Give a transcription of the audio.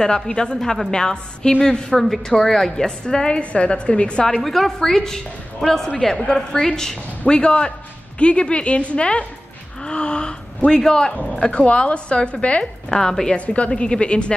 Set up. He doesn't have a mouse. He moved from Victoria yesterday, so that's going to be exciting. We got a fridge. What else did we get? We got a fridge. We got gigabit internet. We got a koala sofa bed. But yes, we got the gigabit internet.